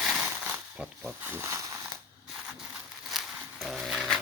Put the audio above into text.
Pat patlı.